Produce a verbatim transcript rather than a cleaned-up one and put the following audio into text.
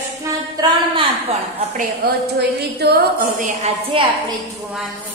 પ્રશ્ન ત્રણમાં પણ આપણે અ જોઈ લીધો. હવે આજે આપણે જોવાનું.